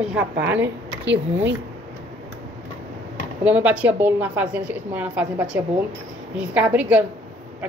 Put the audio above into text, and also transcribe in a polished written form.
De rapar, né? Que ruim. Quando a mãe batia bolo na fazenda, a gente morava na fazenda, batia bolo, a gente ficava brigando. Pra